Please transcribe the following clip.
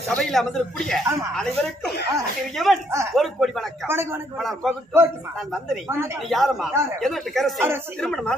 சபையில் அமர்ந்திருக்கக்கூடிய அனைவருக்கும் சிறியவன் ஒரு கோடி வணக்கம். ஆனால் போகட்டும், நான் வந்தனே. நீ யாரம்மா? எதற்கு கரசி? திருமணம்.